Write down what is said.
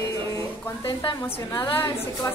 Contenta, emocionada, sé que va a